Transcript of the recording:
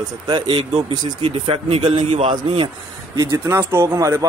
सकता है, एक दो पीसेस की डिफेक्ट निकलने की आवाज़ नहीं है। ये जितना स्टॉक हमारे पास।